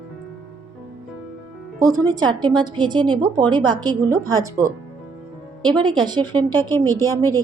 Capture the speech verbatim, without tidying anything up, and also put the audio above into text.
প্রথমে চারটে মাছ ভেজে নেব, পরে বাকিগুলো ভাজবো। এবারে গ্যাসের ফ্লেমটাকে মিডিয়ামে।